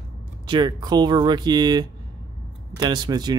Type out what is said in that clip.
Jarrett Culver rookie. Dennis Smith Jr.